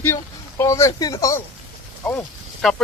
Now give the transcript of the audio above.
พ่อแม่พี่น้อง เอากลับไป